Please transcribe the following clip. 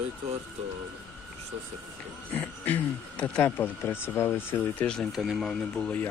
Той торт, то що все таке? Та працювали цілий тиждень, то не було як.